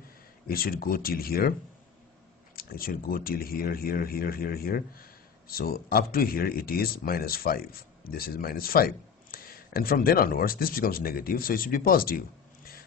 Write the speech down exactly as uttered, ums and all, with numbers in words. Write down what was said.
It should go till here. It should go till here, here, here, here, here. So up to here it is minus five. This is minus five. And from then onwards, this becomes negative, so it should be positive.